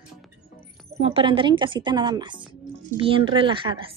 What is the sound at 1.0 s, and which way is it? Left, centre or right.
Speech, centre.